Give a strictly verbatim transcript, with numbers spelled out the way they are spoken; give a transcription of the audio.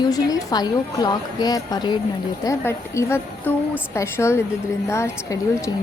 Usually five ಓ ಕ್ಲಾಕ್ಗೆ parade ನಡೆಯುತ್ತೆ, but ಇವತ್ತು special ಇದ್ದಿದ್ದರಿಂದ ಸ್ಕೆಡ್ಯೂಲ್ ಚೇಂಜ್.